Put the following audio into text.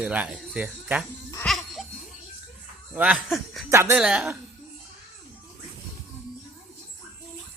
อะไรเสียกะ ว่าจับได้แล้ว